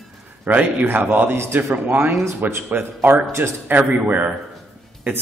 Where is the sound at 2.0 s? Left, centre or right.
Right.